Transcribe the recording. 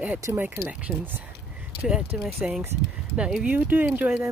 Add to my collections, to add to my sayings. Now, if you do enjoy them,